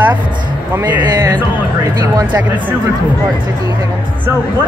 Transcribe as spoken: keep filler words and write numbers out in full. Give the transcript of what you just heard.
Left, one minute and fifty-one seconds and fifty-four, fifty-eight seconds. So what?